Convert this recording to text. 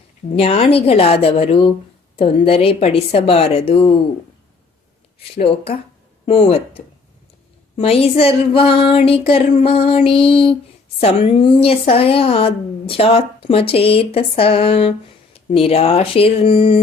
ಜ್ಞಾನಿಗಳಾದವರು ತೊಂದರೆ ಪಡಿಸಬಾರದು. ಶ್ಲೋಕ 30. ಮಯಿ ಸರ್ವಾಣಿ ಕರ್ಮಾಣಿ ಸಂನ್ಯಸ್ಯಾಧ್ಯಾತ್ಮಚೇತಸ ನಿರಾಶಿರ್.